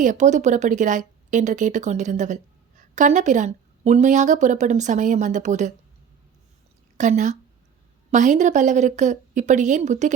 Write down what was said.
எப்போது புறப்படுகிறாய் என்று கேட்டுக்கொண்டிருந்தவள் கண்ணபிரான் உண்மையாக புறப்படும் சமயம் வந்தபோது, கண்ணா, மகேந்திர பல்லவருக்கு இப்படி ஏன் புத்தி